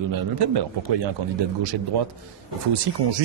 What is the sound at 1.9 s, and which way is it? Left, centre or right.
Speech, right.